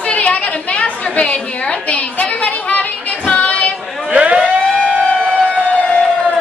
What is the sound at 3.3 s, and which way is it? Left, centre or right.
Female singing, left.